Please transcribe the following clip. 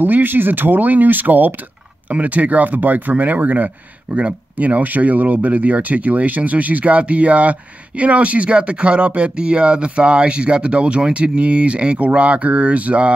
Believe she's a totally new sculpt. I'm going to take her off the bike for a minute. We're gonna, you know, show you a little bit of the articulation. So she's got the, you know, she's got the cut up at the thigh. She's got the double jointed knees, ankle rockers,